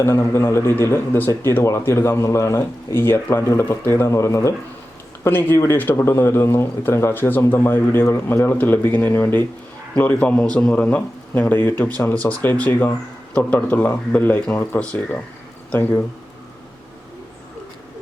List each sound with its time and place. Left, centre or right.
0.0 s speech: left
5.2 s speech: left